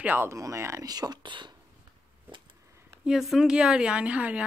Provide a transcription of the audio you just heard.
Aldım ona yani şort. Yazın giyer yani her yer.